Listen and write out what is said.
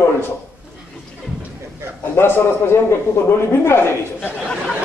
ડોલ છો. અને 10 વર્ષ પછી એમ કે તું તો ડોલી બિંદ્રા જેવી છે.